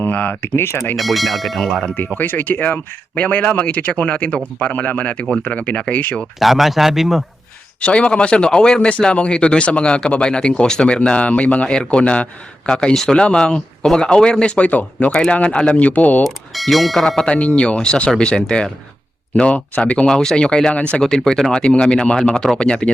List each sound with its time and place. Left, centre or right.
0.0 s speech: left
0.5 s speech: left
0.9 s speech: centre
2.1 s speech: left
6.4 s speech: centre
7.8 s speech: centre
16.2 s speech: centre
17.2 s speech: centre
20.1 s speech: centre